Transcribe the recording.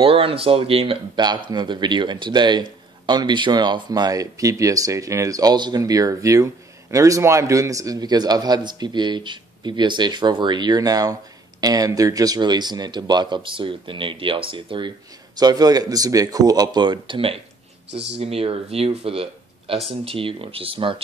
Or uninstall the game, back to another video, and today I'm going to be showing off my PPSH, and it is also going to be a review. And the reason why I'm doing this is because I've had this PPSH for over a year now, and they're just releasing it to Black Ops 3 with the new DLC 3. So I feel like this would be a cool upload to make. So this is going to be a review for the S&T, which is Smart.